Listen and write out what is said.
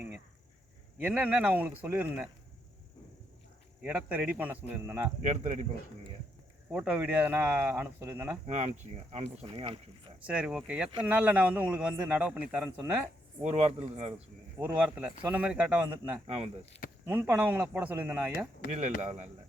என்னென்ன நான் உங்களுக்கு சொல்லியிருந்தேன்? இடத்த ரெடி பண்ண சொல்லியிருந்தேனா? இடத்த ரெடி பண்ண சொன்னீங்க. ஃபோட்டோ வீடியோ எதனா அனுப்ப சொல்லியிருந்தேனா? ஆ, அனுப்பிச்சிங்க. அனுப்ப சொன்னீங்க, அனுப்பிச்சி விட்டேன். சரி, ஓகே. எத்தனை நாளில் நான் வந்து உங்களுக்கு வந்து நடவு பண்ணி தரேன்னு சொன்னேன்? ஒரு வாரத்தில் நடக்க சொன்னீங்க. ஒரு வாரத்தில் சொன்ன மாதிரி கரெக்டாக வந்துட்டேன். ஆ, வந்தாச்சு. முன் பணம் உங்களை போட சொல்லியிருந்தேனா ஐயா? இல்லை இல்லை, அதெல்லாம் இல்லை.